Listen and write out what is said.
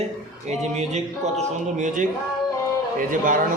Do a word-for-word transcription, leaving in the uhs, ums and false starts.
এই যে মিউজিক, কত সুন্দর মিউজিক। এই যে বাড়ানো।